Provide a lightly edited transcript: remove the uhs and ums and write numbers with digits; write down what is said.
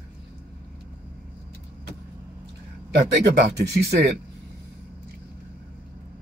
Now think about this. He said,